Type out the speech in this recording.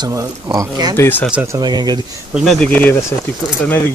A pénztárcát, ha megengedi, hogy meddig élvezhetik, meddig.